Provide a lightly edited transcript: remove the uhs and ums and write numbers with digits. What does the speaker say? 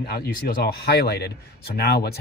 You see those all highlighted. So now what's